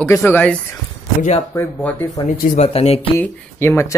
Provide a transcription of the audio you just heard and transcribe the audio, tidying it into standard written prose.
Okay so guys, मुझे आपको एक बहुत ही फनी चीज़ बतानी है कि ये मच्छर।